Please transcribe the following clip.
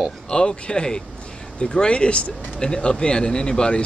Okay, the greatest event in anybody's